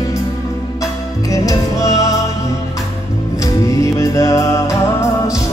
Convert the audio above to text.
כאפרים וכמנשה.